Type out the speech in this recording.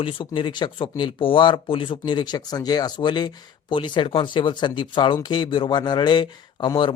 Police उपनिरीक्षक Swapnil Powar, police उपनिरीक्षक Sanjay Aswale, police head constable Sandeep Salunkhe, Biroba Narale, Amar.